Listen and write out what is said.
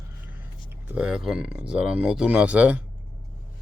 তো এখন যারা নতুন আছে।